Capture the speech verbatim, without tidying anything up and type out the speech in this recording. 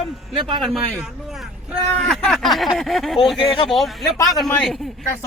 เรียกป้ากันใหม่ โอเคครับผมเรียกป้ากันใหม่กับ